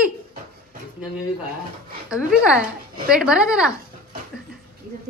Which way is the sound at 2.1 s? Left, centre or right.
Centre.